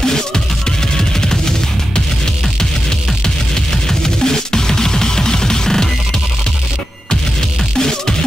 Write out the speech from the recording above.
(no speech)